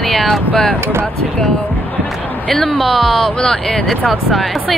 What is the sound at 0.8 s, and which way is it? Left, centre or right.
Speech, right.